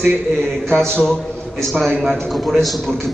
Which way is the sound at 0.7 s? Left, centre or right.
Centre.